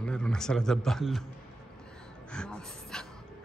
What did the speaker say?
Non era una sala da ballo. Basta.